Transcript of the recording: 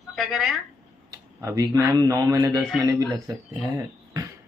क्या कह रहे हैं? अभी मैम 9 महीने 10 महीने भी लग सकते हैं।